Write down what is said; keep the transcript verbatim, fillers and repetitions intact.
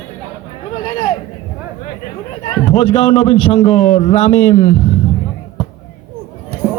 ভোজগাঁও নবীন সংঘ Ramim.